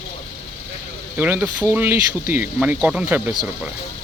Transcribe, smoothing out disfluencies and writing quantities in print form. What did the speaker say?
এগুলো কিন্তু ফুললি সুতি, মানে কটন ফ্যাব্রিক্সের উপরে।